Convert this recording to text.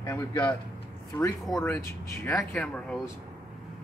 And we've got 3/4 inch jackhammer hose.